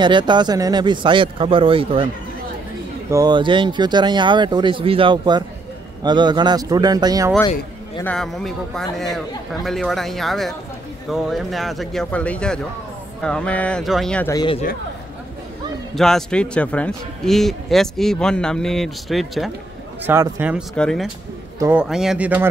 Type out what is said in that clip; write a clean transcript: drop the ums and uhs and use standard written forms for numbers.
રહેતા હશે ને એને બી શાયદ ખબર હોય તો એમ. તો જે ઇન ફ્યુચર અહીંયા આવે ટુરિસ્ટ વિઝા ઉપર, તો ઘણા સ્ટુડન્ટ અહીંયા હોય, એના મમ્મી પપ્પાને ફેમિલીવાળા અહીંયા આવે તો એમને આ જગ્યા ઉપર લઈ જાજો. અમે જો અહીંયા જઈએ છીએ. જો આ સ્ટ્રીટ છે ફ્રેન્ડ્સ, SE1 નામની સ્ટ્રીટ છે, સાડ થેમ્સ કરીને. તો અહીંયાથી તમારે.